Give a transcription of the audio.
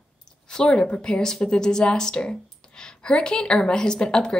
Florida prepares for the disaster. Hurricane Irma has been upgraded.